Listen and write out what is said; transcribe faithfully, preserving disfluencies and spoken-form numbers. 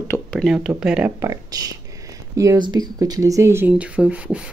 O topper, né? O topper era a parte. E aí, os bicos que eu utilizei, gente, foi o